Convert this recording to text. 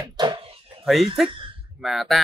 thấy thích mà ta.